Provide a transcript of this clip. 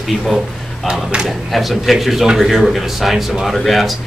People. I'm going to have some pictures over here. We're going to sign some autographs.